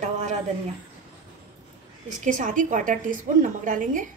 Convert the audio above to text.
हरा धनिया। इसके साथ ही 1/4 टीस्पून नमक डालेंगे।